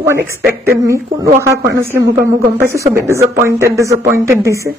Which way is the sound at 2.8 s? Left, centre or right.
Centre.